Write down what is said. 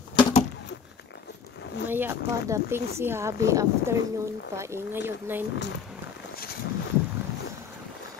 Maya pa dating si Habi, afternoon pa. Eh, ngayon 9.